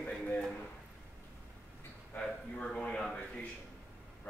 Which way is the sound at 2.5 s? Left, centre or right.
Centre.